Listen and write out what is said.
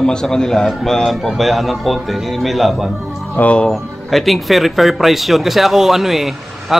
Naman sa kanila at mapabayaan ng konti, eh, may laban. Oo. I think fair price yun. Kasi ako ano eh,